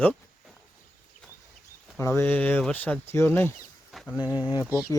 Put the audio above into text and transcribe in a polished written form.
પણ હવે વરસાદ થયો નહીં અને પોપિયા.